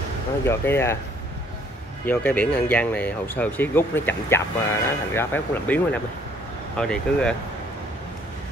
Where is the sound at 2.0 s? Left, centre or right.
Centre.